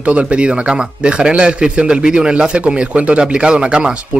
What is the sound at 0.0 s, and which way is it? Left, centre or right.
Speech, right.